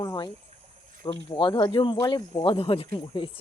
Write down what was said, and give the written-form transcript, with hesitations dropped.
হয়, বদহজম বলে, বদহজম হয়েছে।